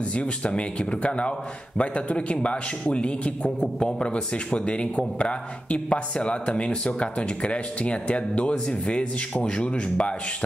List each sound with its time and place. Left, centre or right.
0.1 s speech: left